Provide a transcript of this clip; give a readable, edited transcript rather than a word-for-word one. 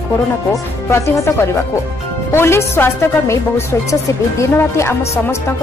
କରୋନାକୁ ପ୍ରତିହତ କରିବାକୁ। ପୋଲିସ, ସ୍ୱାସ୍ଥ୍ୟକର୍ମୀ, ବହୁ ସ୍ୱେଚ୍ଛାସେବୀ ଦିନରାତି ଆମ ସମସ୍ତଙ୍କ।